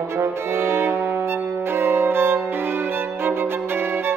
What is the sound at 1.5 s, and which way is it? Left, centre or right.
Violin, right.